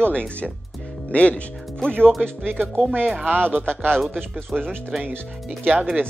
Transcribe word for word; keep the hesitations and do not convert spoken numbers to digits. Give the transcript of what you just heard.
Violência. Neles, Fujioka explica como é errado atacar outras pessoas nos trens e que a agressão